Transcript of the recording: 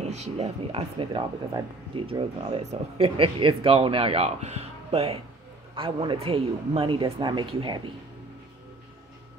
And she left me. I spent it all because I did drugs and all that. So it's gone now, y'all. But I want to tell you, money does not make you happy.